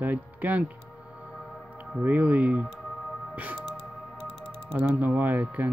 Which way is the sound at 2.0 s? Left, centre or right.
Right.